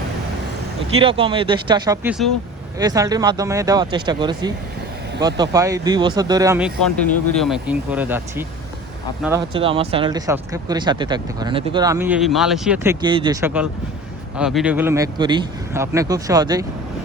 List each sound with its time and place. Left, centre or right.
0.9 s speech: centre